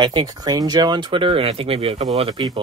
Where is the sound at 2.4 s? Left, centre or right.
Right.